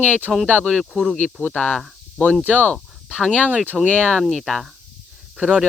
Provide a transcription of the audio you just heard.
정답을 고르기보다 먼저 방향을 정해야 합니다.